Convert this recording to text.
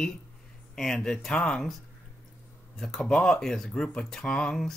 And the Tongs. The Cabal is a group of Tongs.